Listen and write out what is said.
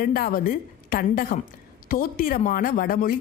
இரண்டாவது தண்டகம், தோத்திரமான வடமொழி.